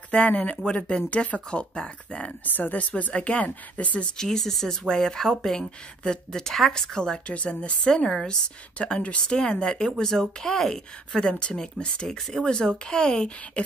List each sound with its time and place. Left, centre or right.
0.3 s speech: left
2.4 s speech: left
4.2 s speech: centre
7.2 s speech: left
7.8 s speech: centre
12.2 s speech: centre
12.4 s speech: centre